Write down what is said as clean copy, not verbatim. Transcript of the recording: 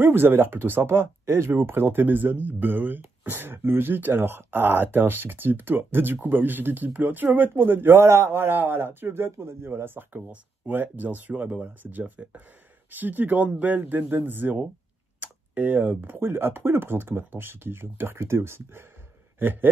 Oui, vous avez l'air plutôt sympa. Et je vais vous présenter mes amis. Bah ouais. Logique. Alors, ah, t'es un chic type, toi. Et du coup, bah oui, Shiki qui pleure. Tu veux être mon ami. Voilà, voilà, voilà. Tu veux bien être mon ami. Voilà, ça recommence. Ouais, bien sûr. Et ben voilà, c'est déjà fait. Shiki Grande Belle Denden 0. Et pourquoi il le présente que maintenant, Shiki? Je vais me percuter aussi. Hé.